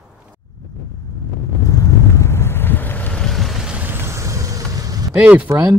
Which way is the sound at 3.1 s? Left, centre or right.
Centre.